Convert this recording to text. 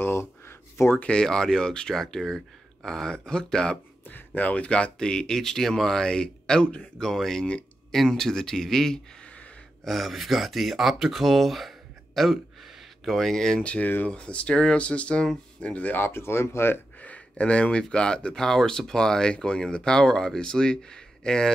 4K audio extractor hooked up. Now we've got the HDMI out going into the TV. We've got the optical out going into the stereo system, into the optical input. And then we've got the power supply going into the power, obviously. And